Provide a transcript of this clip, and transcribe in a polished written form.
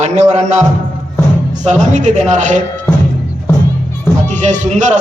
मान्यवरांना सलामी ते देणार आहेत. अतिशय सुंदर.